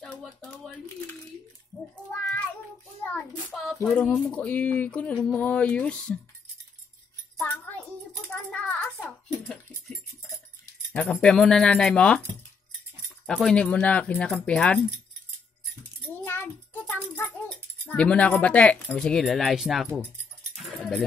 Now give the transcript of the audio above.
Tawa-tawa ni. Kukuhain ko yan. Papa. Parang nga makaikot na maayos. Baka ikot ang naaso. Nakampihan mo na nanay mo? Ako hindi mo na kinakampihan? Di na kitang bati. Di mo na ako bate. O, sige, lalayas na ako. Dali.